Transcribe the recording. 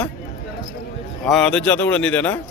అదే జత కూడా నీదేనా?